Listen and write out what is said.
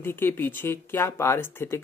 के पीछे क्या पारिस्थितिक।